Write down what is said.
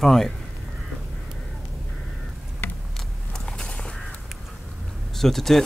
Pipe. So to take